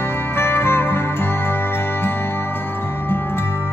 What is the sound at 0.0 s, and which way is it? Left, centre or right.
Music, left.